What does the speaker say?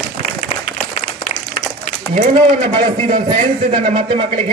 ಯುನೋವನ್ನು ಬಳಸಿ ಇದೊಂದು ಸೈನ್ಸ್ ಇದನ್ನ ಮತ್ತೆ ಮಕ್ಕಳಿಗೆ.